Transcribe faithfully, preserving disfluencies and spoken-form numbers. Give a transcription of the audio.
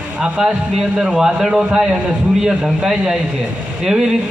આકાશની અંદર વાદળો થાય અને સૂર્ય ઢંકાઈ જાય છે, એવી રીતે.